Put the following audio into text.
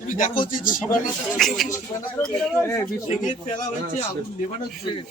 তুমি দেখো যে সীমানা ভেঙে ফেলা হয়েছে আগুন নেভানোর জন্য।